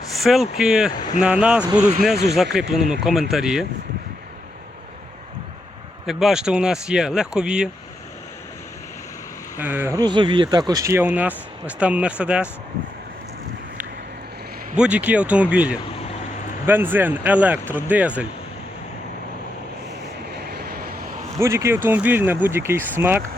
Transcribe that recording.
Ссылки на нас будуть знизу в закріпленому коментарі. Як бачите, у нас є легкові, грузові також є у нас, ось там Мерседес. Будь-які автомобілі. Бензин, електро, дизель. Будь-який автомобіль на будь-який смак.